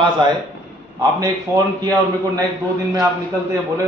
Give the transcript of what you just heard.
पास आए, आपने एक फोन किया और मेरे को नेक्स्ट 2 दिन में आप निकलते हैं, बोले।